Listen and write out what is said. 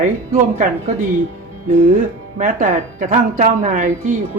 ร่วมกันก็ดี หรือแม้แต่กระทั่งเจ้านายที่คุณ